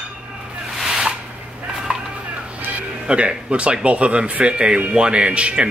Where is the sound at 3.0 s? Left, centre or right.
Right.